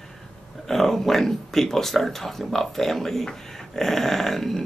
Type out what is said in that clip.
When people started talking about family and